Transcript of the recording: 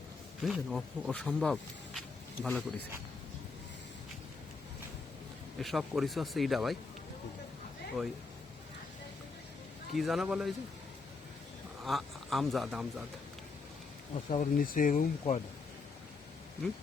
বুঝলেন, অসম্ভব ভালো করেছে। এসব করেছে হচ্ছে ইডা ভাই, ওই কি জানা বলে ওই যে আমজাদ, আমজাদ। আচ্ছা, আবার নিচে রুম কয়টা? হুম?